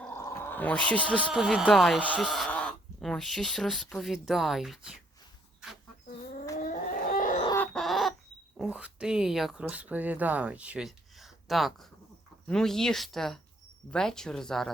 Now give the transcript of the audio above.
О, щось розповідає, щось. О, щось розповідають. Ух ти, як розповідають щось. Так, ну їжте. Вечір зараз.